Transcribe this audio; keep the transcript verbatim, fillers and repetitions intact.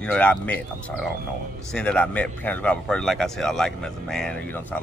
You know, that I met. I'm sorry, I don't know him. Seeing that I met Terence Crawford personally, like I said, I like him as a man, and you know what I'm saying?